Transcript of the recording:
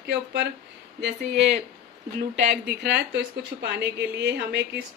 के ऊपर जैसे ये ग्लू टैग दिख रहा है, तो इसको छुपाने के लिए हम एक इस